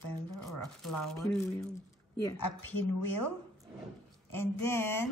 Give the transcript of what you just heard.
Or a flower. Pinwheel. Yeah. A pinwheel. And then